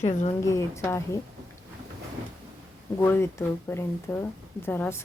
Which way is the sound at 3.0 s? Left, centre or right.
Centre.